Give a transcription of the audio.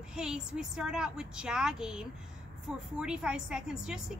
Pace. We start out with jogging for 45 seconds just to